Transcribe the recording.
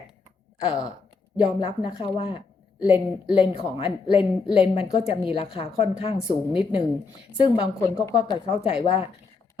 ยอมรับนะคะว่าเลนส์ของอันเลนส์มันก็จะมีราคาค่อนข้างสูงนิดนึง ซึ่งบางคนก็เข้าใจว่า